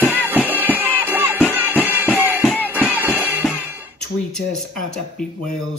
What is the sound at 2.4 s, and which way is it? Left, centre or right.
Music, centre.